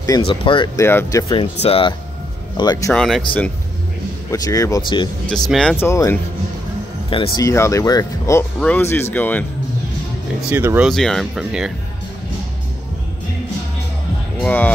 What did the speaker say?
Things apart. They have different electronics and what you're able to dismantle and kind of see how they work. Oh, Rosie's going. You can see the Rosie arm from here. Wow.